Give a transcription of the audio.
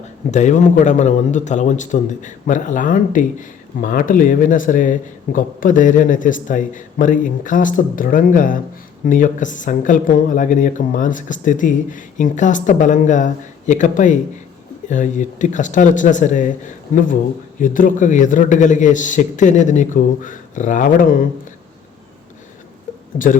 దైవం కూడా మన వంతు తల వంచుతుంది. మరి అలాంటి మాటలు ఏవైనా సరే గొప్ప ధైర్యాన్ని అయితే ఇస్తాయి. మరి ఇంకాస్త దృఢంగా నీ యొక్క సంకల్పం, అలాగే నీ యొక్క మానసిక స్థితి ఇంకాస్త బలంగా ఇకపై ఎట్టి కష్టాలు వచ్చినా సరే నువ్వు ఎదురొడ్డగలిగే శక్తి అనేది నీకు రావడం జరుగుతుంది.